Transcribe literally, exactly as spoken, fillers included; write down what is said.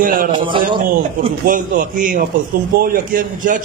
Le agradecemos, por supuesto, aquí a un pollo, aquí al muchacho.